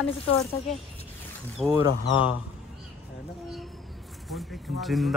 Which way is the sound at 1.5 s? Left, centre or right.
Centre.